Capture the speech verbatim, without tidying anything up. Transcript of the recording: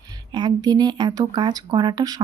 একদিনে এত কাজ করাটা।